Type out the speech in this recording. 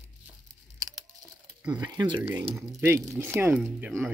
My hands are getting big. You see how my